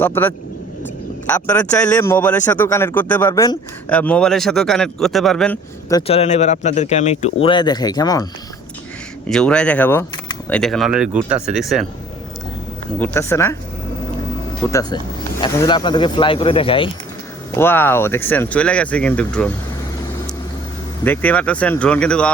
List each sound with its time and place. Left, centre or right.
0.0 s speech: centre
5.9 s speech: left
9.2 s speech: centre
13.0 s speech: centre
14.7 s speech: centre
17.6 s speech: centre
21.0 s speech: centre